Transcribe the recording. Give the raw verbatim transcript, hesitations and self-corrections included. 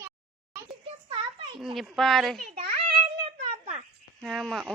இங்க பாரு. ஆமா.